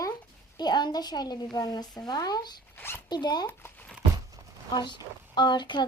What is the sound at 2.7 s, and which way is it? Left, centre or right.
Zipper, left.